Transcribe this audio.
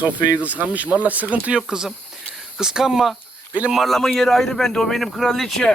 Sofya'yı kıskanmış. Marla sıkıntı yok kızım. Kıskanma. Benim Marla'mın yeri ayrı bende. O benim kraliçe.